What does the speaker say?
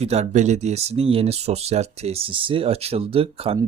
Üsküdar Belediyesi'nin yeni sosyal tesisi açıldı.